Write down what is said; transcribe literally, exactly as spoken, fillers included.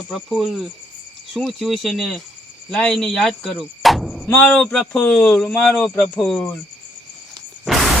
પ્રફુલ, શું થયું છે ને? લાઈને યાદ કરું. મારો પ્રફુલ, મારો પ્રફુલ.